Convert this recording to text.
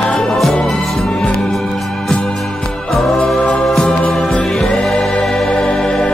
Home to me. Oh yeah.